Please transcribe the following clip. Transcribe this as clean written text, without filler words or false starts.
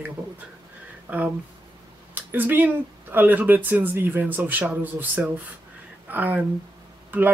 About. It's been a little bit since the events of Shadows of Self, and like